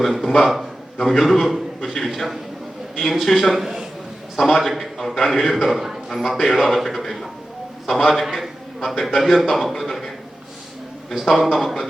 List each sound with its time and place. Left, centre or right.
0.0 s a man's voice: centre
1.8 s a man's voice: centre
3.0 s a man's voice: centre
4.4 s a man's voice: centre
5.5 s a man's voice: left
5.7 s a man's voice: centre
9.2 s a man's voice: centre
9.5 s a man's voice: centre
11.1 s a man's voice: centre